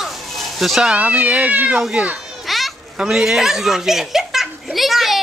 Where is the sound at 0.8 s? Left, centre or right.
Centre.